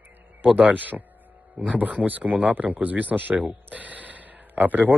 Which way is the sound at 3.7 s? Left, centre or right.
Right.